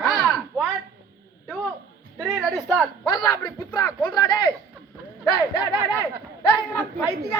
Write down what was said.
1 2 3 ready start. வர்றா அப்படி குத்துறா கொல்றா. டேய் டேய் டேய் டேய் டேய் டேய், பைத்தியக்கார.